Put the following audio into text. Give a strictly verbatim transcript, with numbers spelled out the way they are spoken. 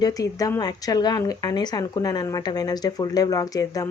తీద్దాము యాక్చువల్గా అనేసి అనుకున్నాను అనమాట. Wednesday full day vlog చేద్దాము.